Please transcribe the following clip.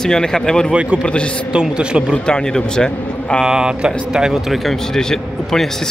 Si měl nechat Evo 2, protože s tomu to šlo brutálně dobře a ta Evo 3 mi přijde, že úplně si.